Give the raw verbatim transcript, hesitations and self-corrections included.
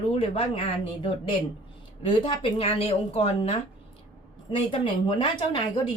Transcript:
รู้เลยว่างานนี่โดดเด่น หรือถ้าเป็นงานในองค์กรนะ ในตำแหน่งหัวหน้าเจ้านายก็ดี